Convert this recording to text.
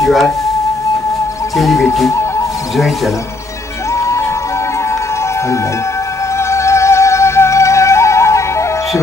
परिवार, चेलीबेटी, ज्वाइँ चेलाहरूलाई।